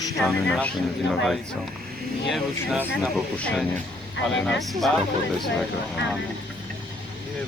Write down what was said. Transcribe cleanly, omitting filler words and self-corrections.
Odpuszczamy naszym winowajcom. Nie wódź nas na pokuszenie, ale nas zbaw ode złego. Amen.